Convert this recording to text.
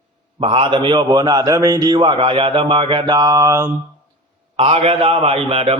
Mahāsamayo pavanasmiṃ devakāyā samāgatā, āgatamha imaṃ